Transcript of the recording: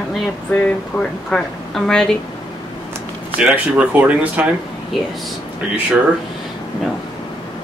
A very important part. I'm ready. Is it actually recording this time? Yes. Are you sure? No.